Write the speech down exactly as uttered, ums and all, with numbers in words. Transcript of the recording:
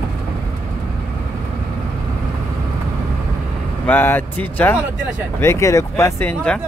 Ba teacher bekele ku passenger.